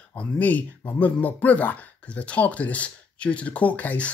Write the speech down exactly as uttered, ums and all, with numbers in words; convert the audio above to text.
On me, my mother, my brother, because they targeted us due to the court case.